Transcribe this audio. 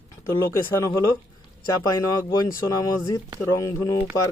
তো লোকেশান হলো চাঁপাইনবাবগঞ্জ সোনা মসজিদ রংধনু পার্ক।